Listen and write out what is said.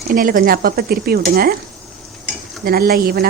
எண்ணெயில் கொஞ்சம் அப்பப்போ திருப்பி விடுங்க. இது நல்லா ஈவனாக.